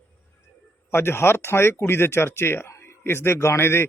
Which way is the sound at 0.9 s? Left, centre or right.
Left.